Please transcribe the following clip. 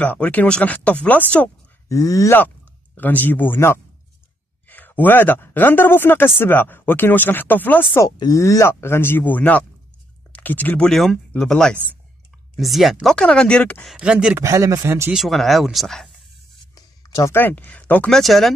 ولكن واش غنحطو في بلاصتو؟ لا، غنجيبو هنا. وهذا غنضربو في ناقص 7، ولكن واش غنحطو في بلاصتو؟ لا، غنجيبو هنا. كيتقلبوا ليهم البلايص. مزيان. donc أنا غنديرك بحال ما فهمتيش وغنعاود نشرح. متفقين؟ donc مثلا.